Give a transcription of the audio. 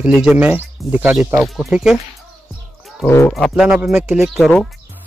लीजिए, मैं दिखा देता हूँ आपको, ठीक है। तो अप्लाई now पे मैं क्लिक करूँ।